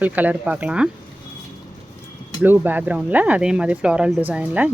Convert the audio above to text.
Colour பார்க்கலாம். Blue பேக்ரவுண்டில் அதே மாதிரி ஃப்ளாரல் டிசைனில்.